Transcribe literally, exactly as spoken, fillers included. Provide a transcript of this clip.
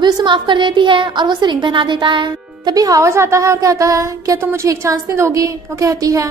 भी उसे माफ कर देती है और वो उसे रिंग पहना देता है। तभी हावा जाता है और कहता है, क्या तुम मुझे एक चांस नहीं दोगी? वो कहती है।